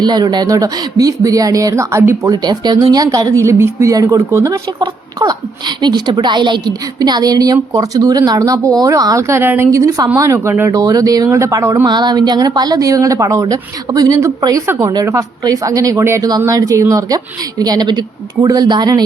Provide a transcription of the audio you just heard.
എല്ലാവരും ഉണ്ടായിരുന്നു കേട്ടോ. ബീഫ് ബിരിയാണി ആയിരുന്നു, അടിപൊളി ടേസ്റ്റ് ആയിരുന്നു. ഞാൻ കരുതിയില്ല ബീഫ് ബിരിയാണി കൊടുക്കുമെന്ന്, പക്ഷേ കുറച്ച് കൊള്ളാം, എനിക്കിഷ്ടപ്പെട്ടു. I like it. പിന്നെ അത് കഴിഞ്ഞ് ഞാൻ കുറച്ച് ദൂരം നടന്നു. അപ്പോൾ ഓരോ ആൾക്കാരാണെങ്കിൽ ഇതിന് സമ്മാനമൊക്കെ ഉണ്ട് കേട്ടോ. ഓരോ ദൈവങ്ങളുടെ പടമുണ്ട്, മാതാവിന്റെ, അങ്ങനെ പല ദൈവങ്ങളുടെ പടമുണ്ട്. അപ്പോൾ ഇതിനെന്ത് പ്രൈസൊക്കെ ഉണ്ട് കേട്ടോ, ഫസ്റ്റ് പ്രൈസ് അങ്ങനെയൊക്കെ ഉണ്ട് ഏറ്റവും നന്നായിട്ട് ചെയ്യുന്നവർക്ക്. എനിക്ക് അതിനെപ്പറ്റി കൂടുതൽ ധാരണ.